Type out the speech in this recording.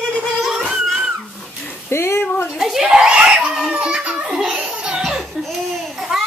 Eh,